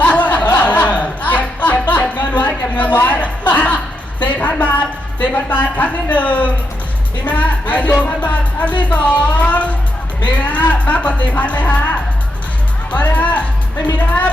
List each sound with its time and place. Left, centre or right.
0.0 s music: left
2.7 s a sound: left
3.1 s music: left
4.4 s a sound: left
5.5 s music: left
12.9 s speech: left